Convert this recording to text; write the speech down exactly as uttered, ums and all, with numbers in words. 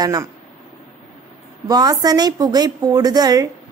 வாசனை புகை போடுதல்.